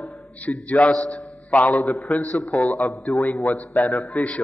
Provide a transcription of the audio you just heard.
Should just follow the principle of doing what's beneficial.